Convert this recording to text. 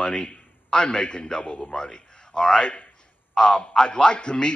Money. I'm making double the money. All right. I'd like to meet